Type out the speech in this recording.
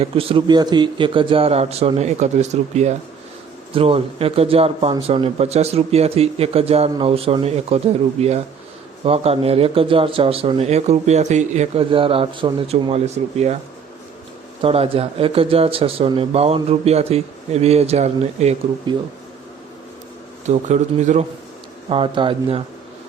21 રૂપિયાથી 1831 રૂપિયા. ધ્રોલ 1550 રૂપિયાથી 1971 રૂપિયા. વાંકાનેર 1401 રૂપિયાથી 1844 રૂપિયા. તળાજા 1652 રૂપિયાથી 2001 રૂપિયો. તો ખેડૂત મિત્રો, આ હતા આજના.